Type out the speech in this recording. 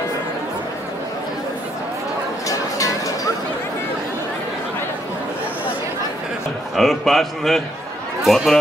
Aufpassen, ne? Warten wir.